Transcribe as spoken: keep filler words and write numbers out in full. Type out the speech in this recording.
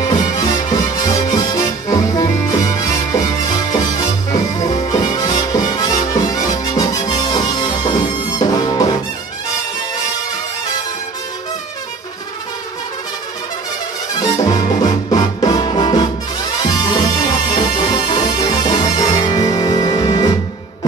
(no speech)